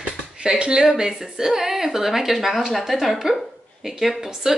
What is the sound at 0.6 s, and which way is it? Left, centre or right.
Speech, right.